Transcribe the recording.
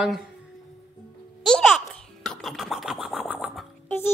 Eat it.